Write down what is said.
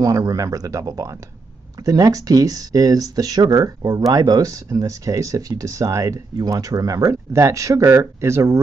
Want to remember the double bond. The next piece is the sugar, or ribose in this case, if you decide you want to remember it. That sugar is a